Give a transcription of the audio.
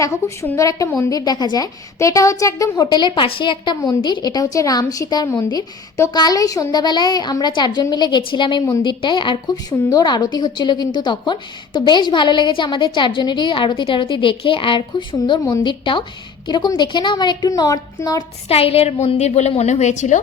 দেখো খুব সুন্দর একটা মন্দির দেখা যায়। তো এটা হচ্ছে একদম হোটেলের পাশেই একটা মন্দির, এটা হচ্ছে রাম সীতার মন্দির। তো কাল ওই সন্ধ্যাবেলায় আমরা চারজন মিলে গেছিলাম এই মন্দিরটায়, আর খুব সুন্দর আরতি হচ্ছিল কিন্তু তখন। তো বেশ ভালো লেগেছে আমাদের চারজনেরই আরতি টারতি দেখে। আর খুব সুন্দর মন্দিরটাও, কীরকম দেখে না আমার একটু নর্থ নর্থ স্টাইলের মন্দির বলে মনে হয়েছিল।